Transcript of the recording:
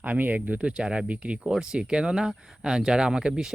আমি এক দুটো চারা বিক্রি করছি। কেননা যারা আমাকে বিশ্বাস